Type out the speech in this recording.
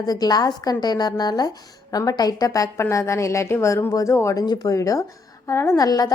அது கிளாஸ் கண்டெய்னர்னால ரொம்ப டைட்டாக பேக் பண்ணாதானே, இல்லாட்டி வரும்போது உடஞ்சி போயிடும். அதனால் நல்லா தான்.